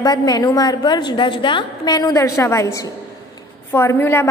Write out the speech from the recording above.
ત્યારબાદ menu bar પર જુદા જુદા મેનુ દર્શાવાય છે. ફોર્મ્યુલા.